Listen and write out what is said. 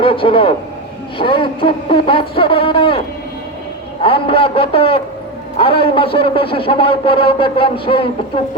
করেছিল। সেই চুক্তি বাস্তবায়নে আমরা গত 2.5 মাসের বেশি সময় পরেও দেখলাম সেই চুক্তি।